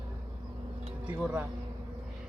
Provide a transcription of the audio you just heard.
Tigũra.